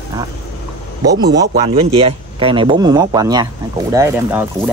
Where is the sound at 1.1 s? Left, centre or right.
Right.